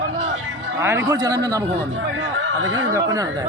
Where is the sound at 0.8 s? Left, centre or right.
Centre.